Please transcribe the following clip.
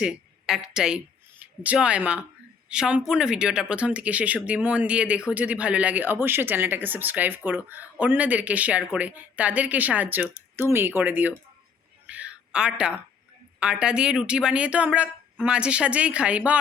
একটাই, জয় মা। সম্পূর্ণ ভিডিওটা প্রথম থেকে শেষ অবধি মন দিয়ে দেখো, যদি ভালো লাগে অবশ্যই চ্যানেলটাকে সাবস্ক্রাইব করো, অন্যদেরকে শেয়ার করে তাদেরকে সাহায্য তুমিই করে দিও। আটা দিয়ে রুটি বানিয়ে তো আমরা মাঝে সাঝেই খাই বা।